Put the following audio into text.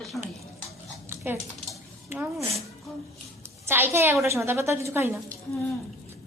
চাই খাই 11টার সময়, তারপর তো আর কিছু খাই না।